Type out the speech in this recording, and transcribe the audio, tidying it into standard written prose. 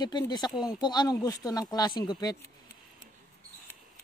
Depende sa kung anong gusto ng klaseng gupit.